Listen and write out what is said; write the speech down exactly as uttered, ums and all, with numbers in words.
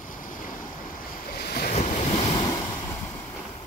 (no speech)